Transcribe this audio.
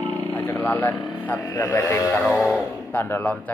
Aja kelalen subscribe karo tanda lonceng.